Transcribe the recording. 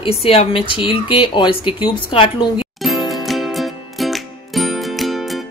इसे अब मैं छील के और इसके क्यूब्स काट लूंगी।